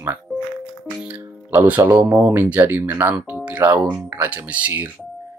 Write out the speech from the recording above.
Lalu Salomo menjadi menantu Firaun, Raja Mesir.